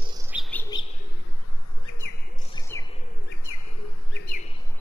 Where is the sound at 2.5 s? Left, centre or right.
Centre.